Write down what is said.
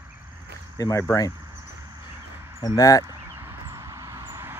in my brain. And that